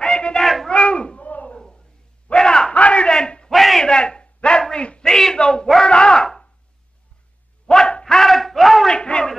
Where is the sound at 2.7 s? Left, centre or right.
Left.